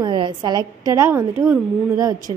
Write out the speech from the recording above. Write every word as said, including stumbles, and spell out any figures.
செலக்டடாக வந்துட்டு ஒரு மூணு தான் வச்சுருந்தேன்.